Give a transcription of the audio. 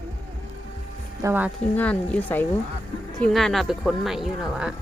แต่ว่าทีมงานอยู่ไสบุทีมงานว่าไปค้นใหม่อยู่แล้ววะ